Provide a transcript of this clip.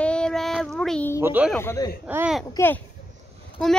Rodou, João? Cadê? É, o quê? O meu.